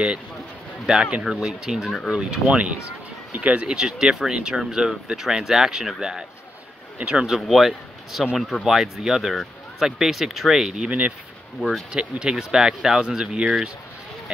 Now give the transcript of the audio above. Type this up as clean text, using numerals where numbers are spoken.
It back in her late teens and her early 20s, because it's just different in terms of the transaction of that, in terms of what someone provides the other. It's like basic trade, even if we take this back thousands of years.